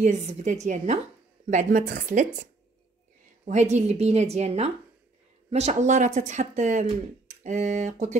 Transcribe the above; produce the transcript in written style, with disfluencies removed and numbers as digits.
هي الزبدة ديالنا بعد ما تغسلت، وهذه اللبينه ديالنا ما شاء الله راه تتحط. قلت.